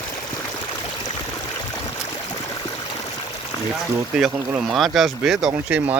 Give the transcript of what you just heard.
এই ফ্লোতে যখন কোনো মাছ আসবে তখন সেই মাছ।